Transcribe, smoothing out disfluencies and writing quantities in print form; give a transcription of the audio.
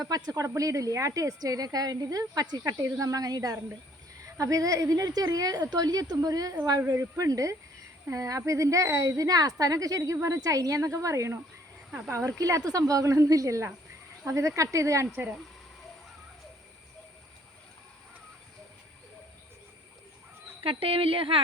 പച്ചക്കുടപ്പുളി ഇടില്ലേ, ആ ടേസ്റ്റിനൊക്കെ വേണ്ടി ഇത് പച്ച കട്ട് ചെയ്ത് നമ്മളങ്ങനെ ഇടാറുണ്ട്. അപ്പോൾ ഇതിനൊരു ചെറിയ തൊലി ചെത്തുമ്പോൾ ഒരു വഴുവഴുപ്പുണ്ട്. അപ്പോൾ ഇതിന്റെ ആസ്ഥാനമൊക്കെ ശരിക്കും പറഞ്ഞാൽ ചൈനയെന്നൊക്കെ പറയണു. അപ്പോൾ അവർക്കില്ലാത്ത സംഭവങ്ങളൊന്നും ഇല്ലല്ലോ. അപ്പോൾ ഇത് കട്ട് ചെയ്ത് കാണിച്ചു തരാം. കട്ട് ചെയ്യാൻ വലിയ.